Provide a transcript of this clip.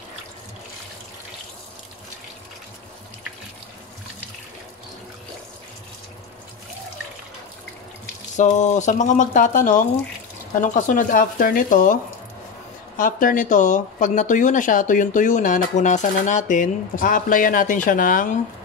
So, sa mga magtatanong, anong kasunod after nito? After nito, pag natuyo na siya, tuyong-tuyo na, napunasan na natin, a-applyan natin siya ng